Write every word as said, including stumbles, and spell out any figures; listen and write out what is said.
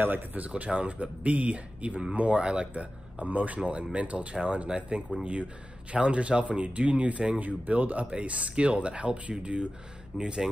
I like the physical challenge, but B, even more, I like the emotional and mental challenge. And I think when you challenge yourself, when you do new things, you build up a skill that helps you do new things.